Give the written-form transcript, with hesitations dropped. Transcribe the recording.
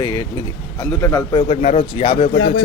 8. అందులో 41.5 వచ్చి 51.